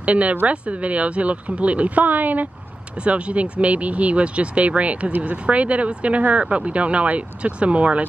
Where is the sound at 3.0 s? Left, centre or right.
Right.